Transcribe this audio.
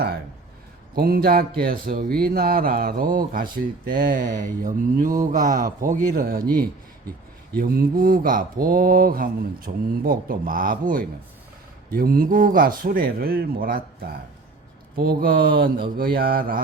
공자께서 위나라로 가실 때 염유가 복이러니 염구가 복하면은 종복 또 마부이면 염구가 수레를 몰았다. 복은 어거야라.